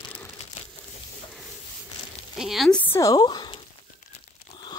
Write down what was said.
And so,